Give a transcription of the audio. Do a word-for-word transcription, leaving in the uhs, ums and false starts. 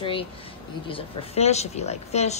You could use it for fish if you like fish.